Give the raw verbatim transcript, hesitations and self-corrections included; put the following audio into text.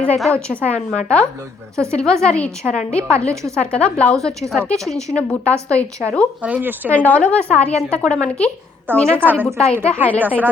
అయితే వచ్చేసాయి అనమాట. సో సిల్వర్ జరీ ఇచ్చారండి. పళ్ళు చూసారు కదా, బ్లౌజ్ వచ్చేసరికి చిన్న చిన్న బుటాస్తో ఇచ్చారు. Range. And all over sari అంతా కూడా మనకి మీనాకారి బుట్ట అయితే హైలైట్.